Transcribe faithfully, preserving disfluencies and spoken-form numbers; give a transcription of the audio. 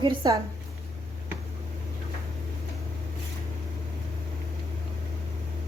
Girsan.